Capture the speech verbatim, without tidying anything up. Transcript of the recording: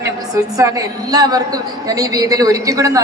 സുജിത് സാറിന് എല്ലാവർക്കും ഞാൻ ഈ വേദിയിൽ ഒരിക്കൽ കൂടെ.